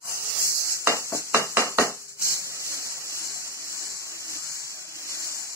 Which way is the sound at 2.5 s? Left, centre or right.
Right.